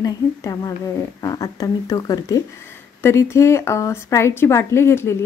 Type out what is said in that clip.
आहे, त्यामध्ये आत्ता मी तो करते. तर इथे स्प्राईटची बाटली घेतलेली.